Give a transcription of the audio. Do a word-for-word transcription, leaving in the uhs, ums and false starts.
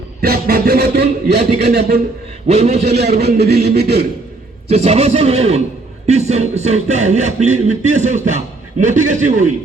त्या माध्यमातून या ठिकाणी आपण वैभवशाली अर्बन निधी लिमिटेड चे सभासद होऊन ती सं- संस्था ही आपली वित्तीय संस्था मोठी कशी होईल.